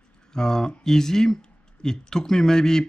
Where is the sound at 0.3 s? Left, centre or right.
Centre.